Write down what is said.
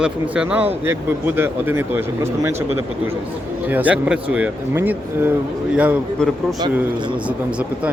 Але функціонал якби буде один і той же, просто менше буде потужність. Ясно. Як працює? Мені я перепрошую, задам запитання.